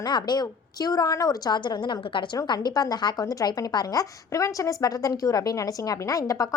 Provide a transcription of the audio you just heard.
அப்படியே க்யூரான ஒரு சார்ஜர் வந்து நமக்கு கிடச்சிரும். கண்டிப்பாக அந்த ஹேக் வந்து ட்ரை பண்ணி பாருங்கள். Prevention is better than cure அப்படின்னு நினச்சிங்க அப்படின்னா இந்த பக்கம்.